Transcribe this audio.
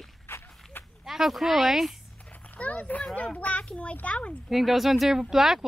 How cool, eh? Those ones are black and white. That one's You think those ones are black?